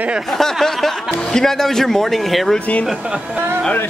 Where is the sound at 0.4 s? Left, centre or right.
Centre.